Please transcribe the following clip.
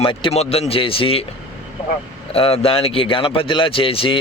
మట్టి ముద్దం చేసి దానికి గణపతిలా చేసి.